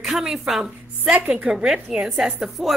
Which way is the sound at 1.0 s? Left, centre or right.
Right.